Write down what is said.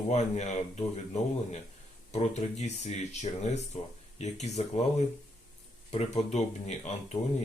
До відновлення, про традиції чернецтва, які заклали преподобні Антоній.